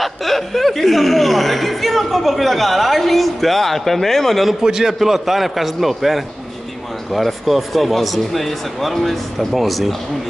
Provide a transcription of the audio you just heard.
Que que tá falando? Até que enfim arrancou o bagulho da garagem, hein? Tá, também, mano, eu não podia pilotar, né, por causa do meu pé, né? Bonito, hein, mano. Agora ficou bonzinho. Sei que o assunto não é esse agora, mas tá bonzinho. Tá bonito.